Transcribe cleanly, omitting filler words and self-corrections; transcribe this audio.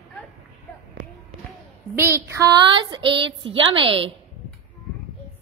Because it's yummy.